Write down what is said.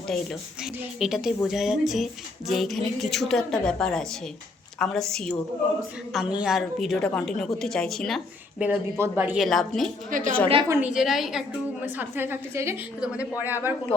এলো, এটাতে বোঝা যাচ্ছে যে এখানে কিছু তো একটা ব্যাপার আছে, আমরা শিওর। আমি আর ভিডিওটা কন্টিনিউ করতে চাইছি না, বেকার বিপদ বাড়িয়ে লাভ নেই। তো আমরা এখন নিজেরাই একটু সাবধানে থাকতে চাই যে তোমাদের পরে আবার কোনো।